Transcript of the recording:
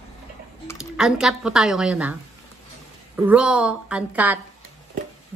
Uncut po tayo ngayon ah. Raw, uncut.